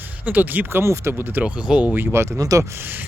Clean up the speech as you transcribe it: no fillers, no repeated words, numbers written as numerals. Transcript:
Ну тут гібка муфта буде трохи голову їбати. Ну то.